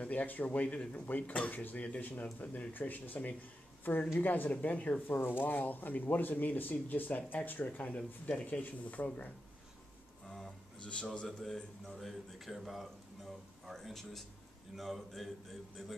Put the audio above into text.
The extra weight coaches, the addition of the nutritionist. I mean, for you guys that have been here for a while, I mean, what does it mean to see just that extra kind of dedication to the program? It just shows that they care about, our interests. They look